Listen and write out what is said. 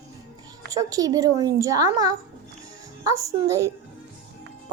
Çok iyi bir oyuncu ama aslında.